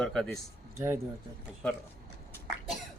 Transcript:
દ્વારકાધીશ. જય દ્વારકાધીશ. ઉપર.